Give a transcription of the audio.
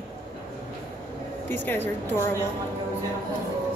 These guys are adorable.